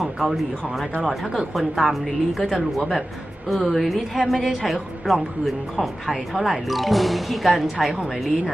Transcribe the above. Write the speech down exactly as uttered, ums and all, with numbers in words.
ของเกาหลีของอะไรตลอด ถ้าเกิดคนตามลิลลี่ก็จะรู้ว่าแบบ เออลิลลี่แทบไม่ได้ใช้รองพื้นของไทยเท่าไหร่เลยทีนี้วิธีการใช้ของลิลลี่นะ